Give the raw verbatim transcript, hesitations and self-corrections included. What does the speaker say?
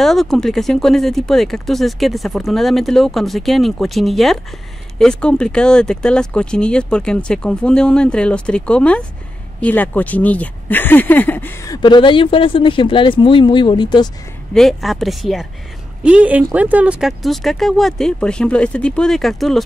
Ha dado complicación con este tipo de cactus es que desafortunadamente luego cuando se quieren encochinillar es complicado detectar las cochinillas porque se confunde uno entre los tricomas y la cochinilla. Pero de ahí en fuera son ejemplares muy muy bonitos de apreciar. Y en cuanto a los cactus cacahuate, por ejemplo, este tipo de cactus los